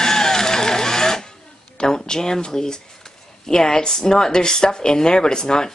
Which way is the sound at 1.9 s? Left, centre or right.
Left.